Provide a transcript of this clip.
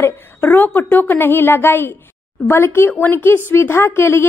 रोक टोक नहीं लगाई, बल्कि उनकी सुविधा के लिए।